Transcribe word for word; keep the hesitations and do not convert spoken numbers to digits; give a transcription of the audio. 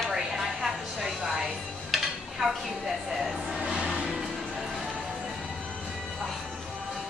And I have to show you guys how cute this is. Oh.